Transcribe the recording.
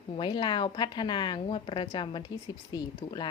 หวยลาวพัฒนางวดประจำวันที่ 14 ตุลา